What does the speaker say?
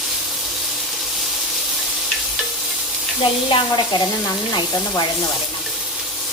ഇതെല്ലാം കൂടെ കിടന്ന് നന്നായിട്ടൊന്ന് വഴന്ന് വരണം.